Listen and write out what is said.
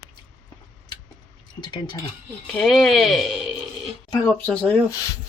이제 괜찮아. 오케이. 파가 없어서요.